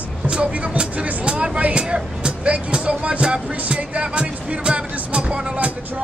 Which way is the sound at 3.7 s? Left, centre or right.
Right.